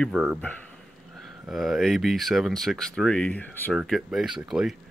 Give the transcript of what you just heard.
Reverb AB763 circuit, basically.